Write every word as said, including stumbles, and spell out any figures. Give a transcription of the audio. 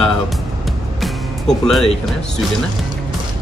Popular এইখানে সুইডেনে।